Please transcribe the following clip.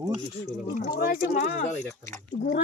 গোড়ায় যে মাছ।